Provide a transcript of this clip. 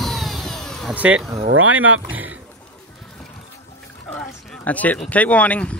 That's it. Wind him up. That's it. We'll keep winding.